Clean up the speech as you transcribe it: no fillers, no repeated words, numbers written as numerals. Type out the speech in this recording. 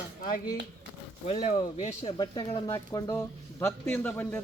ಆಗಿ ಒಳ್ಳೆಯ ವೇಷ ಬಟ್ಟೆಗಳನ್ನು ಹಾಕ್ಕೊಂಡು ಭಕ್ತಿಯಿಂದ ಬಂದಿದ್ದ.